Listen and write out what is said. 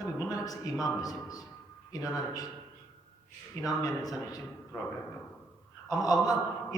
Tabii bunlar hepsi iman meselesi. İnanan için. İnanmayan insan için problem yok. Ama Allah